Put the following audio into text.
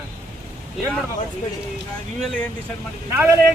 ಏನ್ ಮಾಡ್ಬೇಕು? ಈಗ ನೀವೆಲ್ಲ ಏನ್ ಡಿಸೈಡ್ ಮಾಡಿದ್ರಿ? ನಾವೆಲ್ಲ ಏನ್.